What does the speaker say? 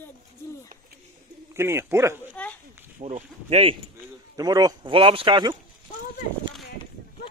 De linha. Que linha? Pura? É. Demorou. E aí? Demorou. Vou lá buscar, viu?